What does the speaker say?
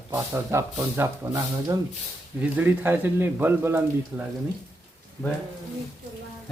પાછળ ઝાપટો ને ઝાપટો નાખે છે ને, વીજળી થાય છે એટલે ભલભલાને બીક લાગે નહીં ભાઈ.